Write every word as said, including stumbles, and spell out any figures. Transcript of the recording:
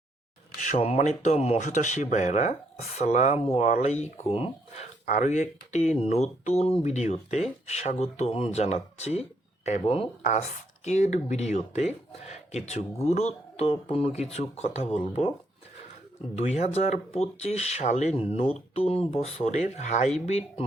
সম্মানিত মৎস্যচাষী ভাইয়েরা, আসসালামু আলাইকুম। আরও একটি নতুন ভিডিওতে স্বাগতম জানাচ্ছি এবং আজকের ভিডিওতে কিছু গুরুত্বপূর্ণ কিছু কথা বলবো। দুই হাজার পঁচিশ সালে নতুন বছরের হাইব্রিড।